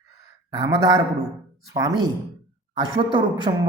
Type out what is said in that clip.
నామధారకుడు, స్వామి, అశ్వత్థ వృక్షం.